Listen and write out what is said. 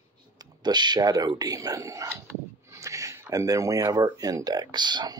The Shadow Demon. And then we have our index.